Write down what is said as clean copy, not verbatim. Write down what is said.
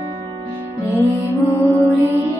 眠り。